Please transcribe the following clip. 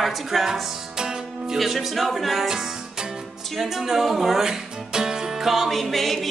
Arts and crafts, field trips and overnights, to no more. So call me maybe.